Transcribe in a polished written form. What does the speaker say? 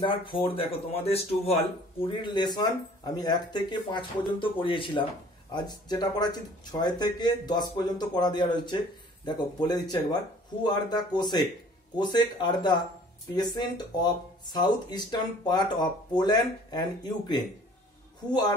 4 দেখো, তোমাদের স্টুভল 20-র লেসন আমি 1 থেকে 5 পর্যন্ত পড়িয়েছিলাম, আজ যেটা পড়াচ্ছি 6 থেকে 10 পর্যন্ত পড়া দেওয়া রয়েছে। দেখো বলে দিচ্ছি একবার, who are the Cossack? Cossack are the peasant of south eastern part of Poland and Ukraine. Who are